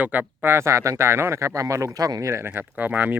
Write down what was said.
ยวกับปราสาทต่างๆเนาะนะครับเอามาลงช่องนี่แหละนะครับ ก็มามี